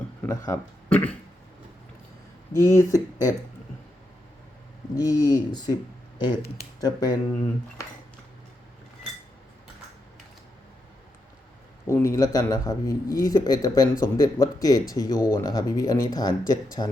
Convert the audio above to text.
นะครับ21 21จะเป็น องค์นี้แล้วกันนะครับพี่21จะเป็นสมเด็จวัดเกศชโยนะครับพี่อันนี้ฐาน7ชั้น